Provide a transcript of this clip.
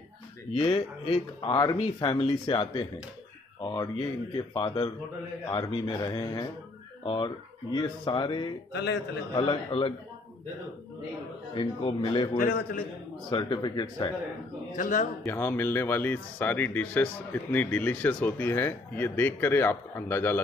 ये एक army family से आते हैं और ये इनके फादर आर्मी में रहे हैं और ये सारे अलग अलग इनको मिले हुए सर्टिफिकेट्स हैं। यहाँ मिलने वाली सारी डिशेस इतनी डिलीशियस होती हैं, ये देख कर आप अंदाज़ा लगा।